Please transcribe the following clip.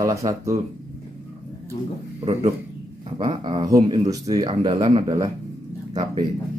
Salah satu produk home industri andalan adalah tape.